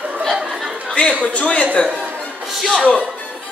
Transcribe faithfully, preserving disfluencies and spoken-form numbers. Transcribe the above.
Тихо, чуєте? Що?